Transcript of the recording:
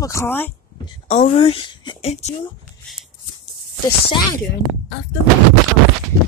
Car over into the Saturn of the car.